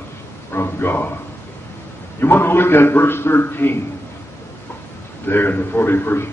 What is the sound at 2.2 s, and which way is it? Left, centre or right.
A man's voice, left.